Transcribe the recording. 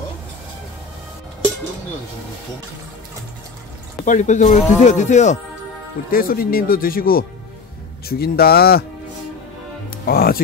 빨리 빨리 빨리 드세요, 드세요. 우리 떼소리님도 드시고. 죽인다. 아, 지금.